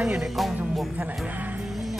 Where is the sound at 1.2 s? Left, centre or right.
Right.